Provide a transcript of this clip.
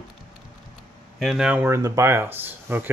And now we're in the BIOS.